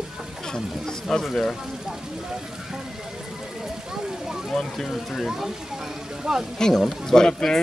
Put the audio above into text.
Pandas. Over there. 1, 2, 3. Hang on. One up there.